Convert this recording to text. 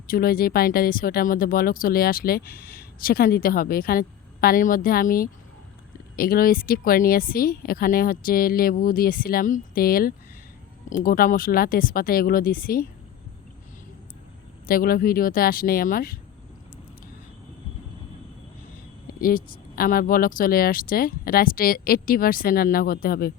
চুলোয় যেই পানিটা দিয়েছি ওটার মধ্যে বলক চলে আসলে সেখানে দিতে হবে। এখানে পানির মধ্যে আমি এগুলো স্কিপ করে নিয়েছি। এখানে হচ্ছে লেবু দিয়েছিলাম, তেল, গোটা মশলা, তেজপাতা এগুলো দিছি। তো এগুলো ভিডিওতে আসেনি আমার। আমার বলক চলে আসছে। রাইসটা 80% রান্না করতে হবে।